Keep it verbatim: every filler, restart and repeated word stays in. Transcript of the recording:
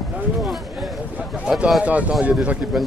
Attends, attends, attends, il y a des gens qui prennent.